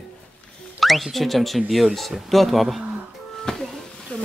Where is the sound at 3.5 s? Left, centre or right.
Centre.